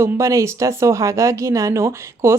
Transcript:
ತುಂಬಾ ಇಷ್ಟ. ಸೊ ಹಾಗಾಗಿ ನಾನು.